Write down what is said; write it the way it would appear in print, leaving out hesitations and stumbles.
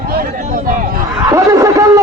10 సెకండ్లు.